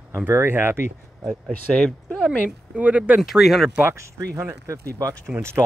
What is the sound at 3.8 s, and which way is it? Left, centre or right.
Speech, right.